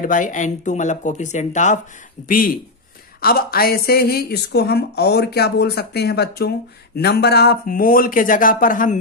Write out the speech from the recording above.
By N2 मतलब coefficient of B। अब ऐसे ही इसको हम और क्या बोल सकते हैं बच्चों, number of mole के जगह पर हम